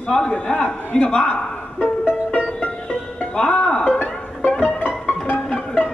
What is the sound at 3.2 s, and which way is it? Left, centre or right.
Speech, left.